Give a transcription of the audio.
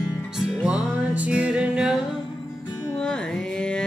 Just want you to know who I am.